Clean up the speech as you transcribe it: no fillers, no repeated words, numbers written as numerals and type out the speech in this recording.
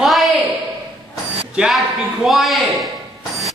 Quiet! Jack, be quiet!